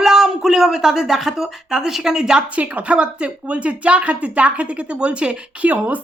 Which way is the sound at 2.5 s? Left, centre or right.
Right.